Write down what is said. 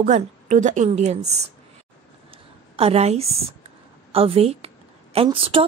Slogan to the Indians: Arise, awake and stop.